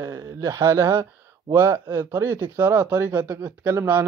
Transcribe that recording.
لحالها. وطريقة إكثارها طريقة تكلمنا عنها.